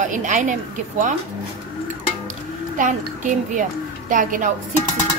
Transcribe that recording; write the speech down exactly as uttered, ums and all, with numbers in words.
In einem geformt. Dann geben wir da genau siebzig.